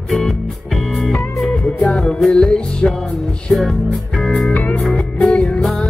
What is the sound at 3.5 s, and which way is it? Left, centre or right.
Music, centre.